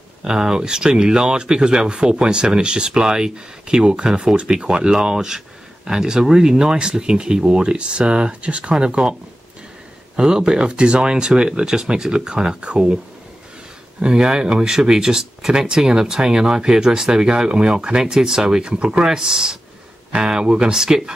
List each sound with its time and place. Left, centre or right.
0.2 s speech: centre
10.1 s speech: centre